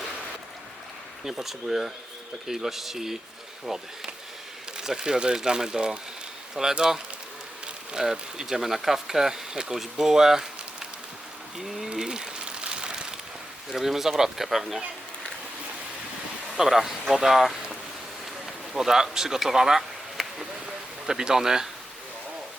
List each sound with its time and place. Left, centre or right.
1.2 s speech: centre
11.5 s speech: centre
11.9 s a sound: centre
13.7 s speech: centre
16.6 s speech: centre
18.4 s a sound: centre
21.1 s speech: centre